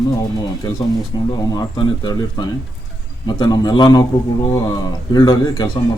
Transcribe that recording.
ಅವನು ಕೆಲಸ ಮುಗಿಸ್ಕೊಂಡು ಅವನು ಆಗ್ತಾನೆ ತೆರಳಿರ್ತಾನೆ. ಮತ್ತು ನಮ್ಮೆಲ್ಲ ನೌಕರರು ಫೀಲ್ಡಲ್ಲಿ ಕೆಲಸ ಮಾಡ್ತಾರೆ.